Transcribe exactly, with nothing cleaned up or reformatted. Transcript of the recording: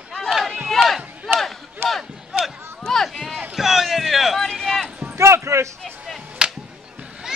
Blood, blood, blood, blood, blood. Go on, idiot! Go on, Chris.